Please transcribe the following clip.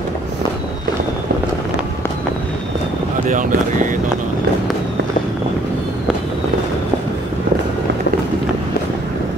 Ada yang dari Nono.